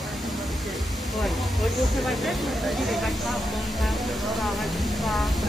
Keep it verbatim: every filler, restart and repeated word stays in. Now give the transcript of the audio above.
Olha, hoje você vai ter tudo com direito, vai tomar banho, vai almoçar, vai brincar.